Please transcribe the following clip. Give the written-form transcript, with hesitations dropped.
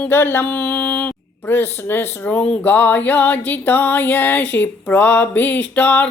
पृश्निशृङ्गाय जिताय क्षिप्राभीष्टार्थ।